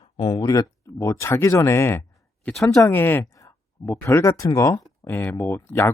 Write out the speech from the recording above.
우리가 뭐 자기 전에 천장에 뭐 별 같은 거, 예, 뭐.